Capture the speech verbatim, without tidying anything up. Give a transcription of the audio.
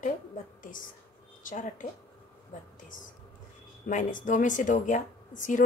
बत्तीस, चार अट्ठे बत्तीस, माइनस दो में से दो गया जीरो।